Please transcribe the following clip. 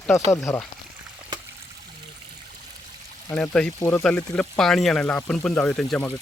छोटासा झरा. आणि आता ही पोरं चालली तिकडे पाणी आणायला, आपण पण जाऊया त्यांच्या मागे.